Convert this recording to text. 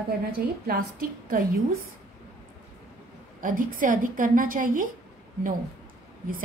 करना चाहिए? प्लास्टिक का यूज़ अधिक से अधिक करना चाहिए? नो। ये।